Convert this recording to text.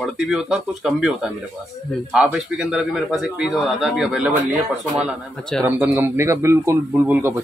बढ़ती भी होता है और कुछ कम भी होता है मेरे पास। हाफ HP के अंदर अभी मेरे पास एक पीस और आता है, अभी अवेलेबल नहीं है, परसों माल आना है। अच्छा। क्रॉम्पटन कंपनी का बिल्कुल बुलबुल का।